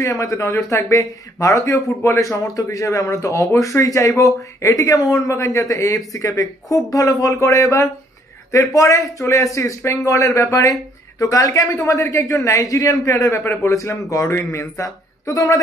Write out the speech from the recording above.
আমাদের নজর থাকবে। ভারতীয় ফুটবলের সমর্থক হিসেবে আমরা তো অবশ্যই চাইবো এটিকে মোহনবাগান যাতে এএফসি কাপে খুব ভালো ফল করে এবার। এরপরে চলে আসছে ইস্ট বেঙ্গলের ব্যাপারে। তো কালকে আমি তোমাদেরকে একজন নাইজেরিয়ান প্লেয়ারের ব্যাপারে বলেছিলাম, গডউইন মেনসা। তো তোমরা